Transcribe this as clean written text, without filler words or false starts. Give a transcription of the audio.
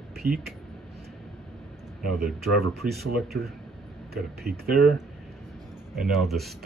Peak. Now the driver preselector, got a peak there. And now the